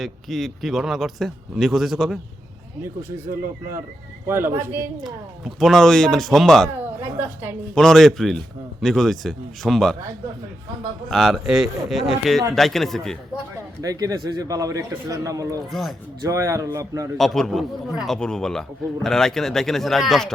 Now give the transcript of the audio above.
কি কি ঘটনা ঘটছে? নিখোঁজ হয়েছে কবে? নিখোঁজ হয়েছে হলো আপনার পয়লা বৈশাখে। 15ই, মানে সোমবার, 15 এপ্রিল নিখোঁজ হয়েছে সোমবার। আর একে ডাইকে নেছে কে? ডাইকে নেছে যে বালাবাড়ি একটা ছেলের নাম হলো জয়, আর হলো আপনার ওই যে অপূর্ব, অপূর্ব বলা। আর ডাইকে নেছে রাত 10টা।